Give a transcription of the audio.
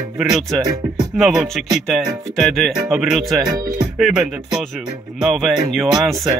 Wrócę, nową Chiquitę wtedy obrócę i będę tworzył nowe niuanse.